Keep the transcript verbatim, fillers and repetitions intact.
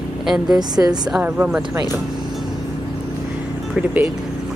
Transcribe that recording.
And this is a Roma tomato. Pretty big.